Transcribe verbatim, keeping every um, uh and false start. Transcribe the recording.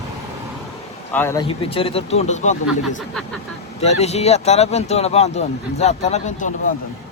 आयला ही पिक्चर तर तोंडच बांधून लगेच. त्या दिवशी येताना पण तोंड बांधून, जाताना पण तोंड बांधून.